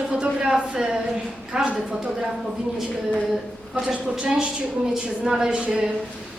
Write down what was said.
Fotograf, każdy fotograf powinien chociaż po części umieć się znaleźć.